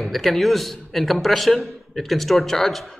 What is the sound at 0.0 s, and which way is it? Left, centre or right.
A man's voice, centre.